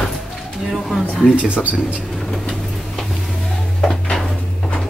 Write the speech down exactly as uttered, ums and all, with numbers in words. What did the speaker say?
Zero कौन सा? नीचे, सबसे नीचे।